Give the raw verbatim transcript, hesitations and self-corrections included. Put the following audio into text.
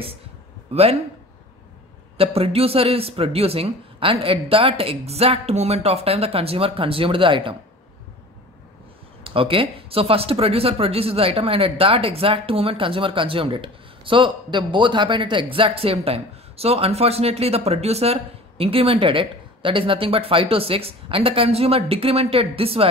When the producer is producing and at that exact moment of time the consumer consumed the item. Okay, so first producer produces the item and at that exact moment consumer consumed it. So they both happened at the exact same time. So unfortunately the producer incremented it, that is nothing but five to six, and the consumer decremented this value.